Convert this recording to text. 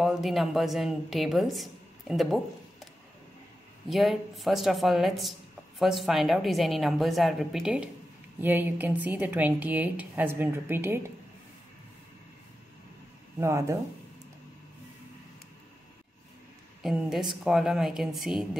All the numbers and tables in the book. Here, first of all, let's first find out is any numbers are repeated. Here you can see the 28 has been repeated. No other. In this column I can see